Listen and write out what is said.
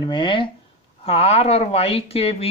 में आर और वाई के।